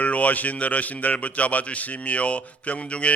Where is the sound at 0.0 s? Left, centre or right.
Left.